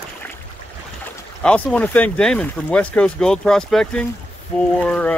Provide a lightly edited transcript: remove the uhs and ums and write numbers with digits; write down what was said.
I also want to thank Damon from West Coast Gold Prospecting for